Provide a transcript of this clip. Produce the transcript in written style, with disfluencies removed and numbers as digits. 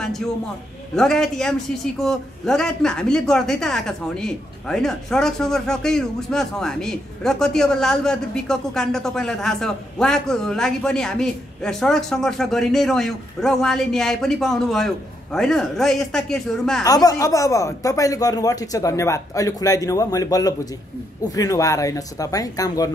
मान्छे हो म। लगायत एमसिसीको लगायतमा हामीले गर्दै त आएका छौँ नि होइन, सडक सङ्घर्षकै उसमा छौँ हामी। र कति अब लालबहादुर विकको काण्ड तपाईँलाई थाहा छ, उहाँको लागि पनि हामी सडक सङ्घर्ष गरी नै रह्यौँ र उहाँले न्याय पनि पाउनुभयो होइन। र यस्ता केसहरूमा अब तपाईँले गर्नुभयो ठिक छ, धन्यवाद, अहिले खुलाइदिनु भयो, मैले बल्ल बुझेँ, उफ्रिनु भएको रहेनछ, तपाईँ काम गर्नु।